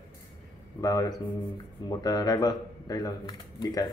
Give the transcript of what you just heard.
Và một driver, đây là đi kèm.